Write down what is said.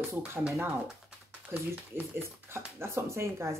It's all coming out. Because that's what I'm saying, guys.